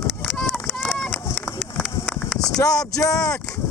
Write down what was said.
Good job, Jack!